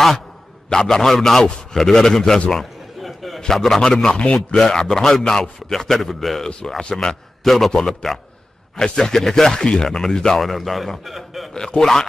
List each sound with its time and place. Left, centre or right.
0.7 s a man's voice: centre
3.0 s a sound: centre
3.3 s a man's voice: centre
4.2 s a man's voice: left
4.6 s a man's voice: centre
6.8 s a man's voice: centre
7.4 s a man's voice: centre
10.4 s a man's voice: centre
11.5 s a man's voice: centre